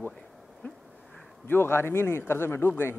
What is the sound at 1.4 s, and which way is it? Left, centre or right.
A man's voice, left.